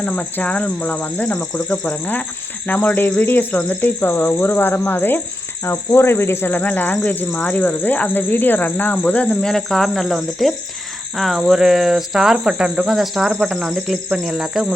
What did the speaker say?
நம்ம சேனல் மூலம் வந்து நம்ம கொடுக்க போகிறோங்க. நம்மளுடைய வீடியோஸில் வந்துட்டு இப்போ ஒரு வாரமாகவே போடுற வீடியோஸ் எல்லாமே லாங்குவேஜ் மாறி வருது. அந்த வீடியோ ரன் ஆகும்போது அந்த மேலே கார்னரில் வந்துட்டு ஒரு ஸ்டார் பட்டன் இருக்கும். அந்த ஸ்டார் பட்டனை வந்து கிளிக் பண்ணிடலாக்க.